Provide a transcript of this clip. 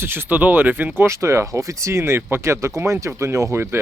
1100 доларів він коштує. Офіційний пакет документів до нього йде.